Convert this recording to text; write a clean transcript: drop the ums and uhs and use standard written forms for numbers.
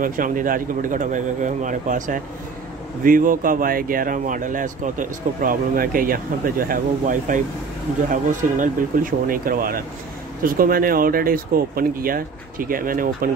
शामदीद। आज के वीडियो का टॉपिक है हमारे पास है वीवो का Y11 model है इसको। तो इसको प्रॉब्लम है कि यहाँ पे जो है वो वाईफाई जो है वो सिग्नल बिल्कुल शो नहीं करवा रहा। तो उसको मैंने ऑलरेडी इसको ओपन किया, ठीक है, मैंने ओपन।